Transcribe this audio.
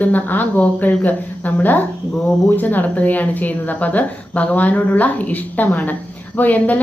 ആ ഗോക്കൾക്ക് നമ്മൾ ഗോപൂജ നടത്തുകയാണ് ചെയ്യുന്നത്. അപ്പം അത് ഭഗവാനോടുള്ള ഇഷ്ടമാണ്. അപ്പോൾ എന്തെല്ലാം